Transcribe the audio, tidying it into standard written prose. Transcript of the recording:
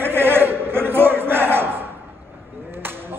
AKA the Notorious Madhouse.